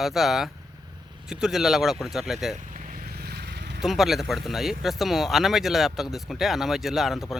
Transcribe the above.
తర్వాత చిత్తూరు జిల్లాలో కూడా కొన్ని చోట్ల అయితే తుంపర్లు అయితే పడుతున్నాయి. ప్రస్తుతం అన్నమయ్య జిల్లా వ్యాప్తంగా తీసుకుంటే అన్నమయ్య జిల్లా, అనంతపురం.